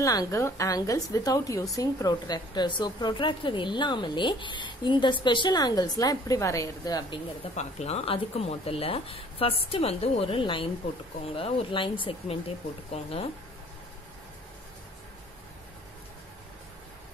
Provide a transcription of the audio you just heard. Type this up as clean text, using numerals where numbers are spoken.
Angles without using protractor. So protractor இல்லாமலே இந்த special ஆங்கிள்ஸ்லாம் எப்படி வரையிறது அப்படிங்கிறத பார்க்கலாம். அதுக்கு முதல்ல ஃபர்ஸ்ட் வந்து ஒரு லைன் போட்டுக்கோங்க, ஒரு லைன் செக்மெண்ட்டே போட்டுக்கோங்க.